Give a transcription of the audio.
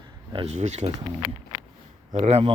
Jak zwykle, kochani. Remont.